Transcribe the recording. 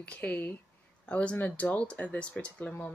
UK. I was an adult at this particular moment.